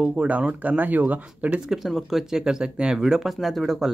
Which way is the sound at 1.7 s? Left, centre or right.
Centre.